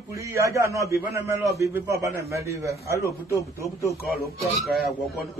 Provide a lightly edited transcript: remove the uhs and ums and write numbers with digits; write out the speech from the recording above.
Pụrụ iyi aja anọ ọbụ ibe na-emere ọbụ ibe ọba na-emere ibe ala obute obute obute oke ọla obute ọka ya gwọgwọ.